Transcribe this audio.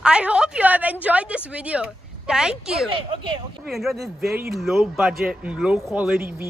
I hope you have enjoyed this video. Thank you. Okay. Hope you enjoyed this very low budget and low quality video.